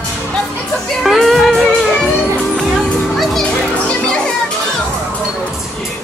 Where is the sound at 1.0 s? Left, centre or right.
Centre.